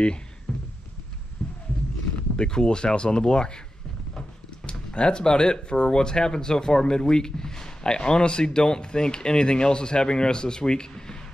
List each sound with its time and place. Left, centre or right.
0.5 s a sound: centre
1.4 s roaring cats: left
2.3 s speech: left
4.6 s speech: left